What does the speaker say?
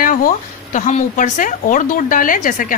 हो तो हम ऊपर से और दूध डालें, जैसे कि।